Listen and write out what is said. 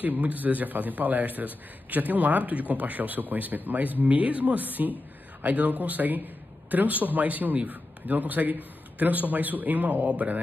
Que muitas vezes já fazem palestras, que já têm um hábito de compartilhar o seu conhecimento, mas mesmo assim ainda não conseguem transformar isso em um livro, ainda não conseguem transformar isso em uma obra, né?